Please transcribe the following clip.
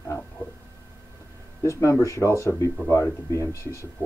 Output. This member should also be provided to BMC support.